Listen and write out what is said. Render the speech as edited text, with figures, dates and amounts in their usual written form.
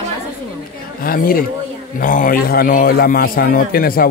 Ah, mire. No, hija, no, la masa no tiene sabor.